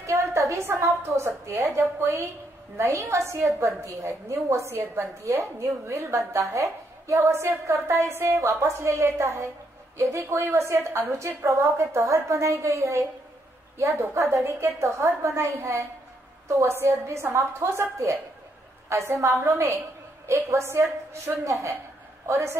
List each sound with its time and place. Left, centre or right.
0.0 s a sound: right
0.7 s a woman's voice: right
20.2 s a woman's voice: right